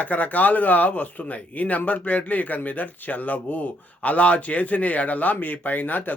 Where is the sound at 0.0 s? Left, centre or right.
Left.